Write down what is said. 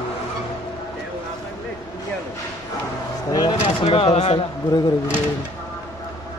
ঘুরে ঘুরে ঘুরে ঘুরে।